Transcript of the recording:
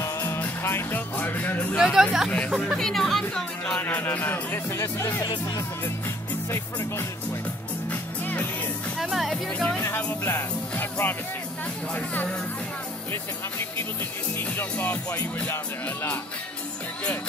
Kind of. No, don't. Okay, no, I'm going. No. Listen. It's safer to go this way. It really is. Emma, if you're going, You're gonna have a blast. I promise you. Listen, how many people did you see jump off while you were down there? A lot. You're good.